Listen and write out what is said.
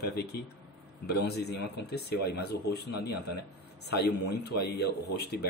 Pra ver que bronzezinho aconteceu aí, mas o rosto não adianta, né? Saiu muito, aí o rosto.